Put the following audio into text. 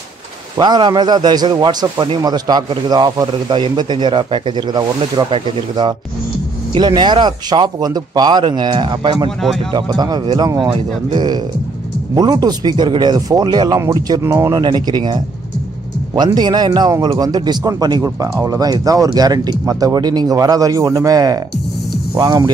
வாங்குற மாதிரி தான் தயவுசெய்து வாட்ஸ்அப் பண்ணி மொதல் ஸ்டாக் இருக்குதா, ஆஃபர் இருக்குதா, 85,000 பேக்கேஜ் இருக்குதா, 1 லட்ச ரூபா பேக்கேஜ் இருக்குதா, இல்லை நேராக ஷாப்புக்கு வந்து பாருங்கள். அப்பாயின்மெண்ட் போட்டுட்டு அப்போ தாங்க விளங்கும். இது வந்து ப்ளூடூத் ஸ்பீக்கர் கிடையாது, ஃபோன்லேயே எல்லாம் முடிச்சிடணும்னு நினைக்கிறீங்க. வந்தீங்கன்னா என்ன உங்களுக்கு வந்து டிஸ்கவுண்ட் பண்ணி கொடுப்பேன், அவ்வளோதான். இதுதான் ஒரு கேரண்டி. மற்றபடி நீங்கள் வராத வரைக்கும் ஒன்றுமே வாங்க முடியாது.